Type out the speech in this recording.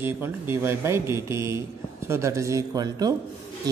Equal to dy by dt. So that is equal to.